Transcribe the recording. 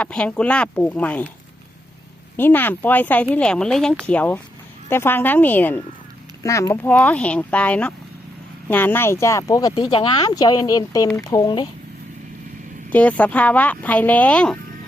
แพงกุล่าปลูกใหม่ นี่น้ำปล่อยใส่ที่แหลกมันเลยยังเขียว แต่ฟังทั้งนี้น่ะ น้ำบ่พอแห้งตายเนาะ หญ้าในจ้าปกติจะงามเขียวเอ็นเอ็นเต็มทงเด้ เจอสภาวะภัยแล้ง